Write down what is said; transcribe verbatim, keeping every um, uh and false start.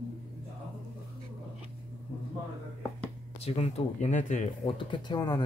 지금 또 얘네들 어떻게 태어나는